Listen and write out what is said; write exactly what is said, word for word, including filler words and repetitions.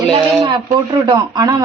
எல்லாமே போட்டுட்டோம். ஆனால்.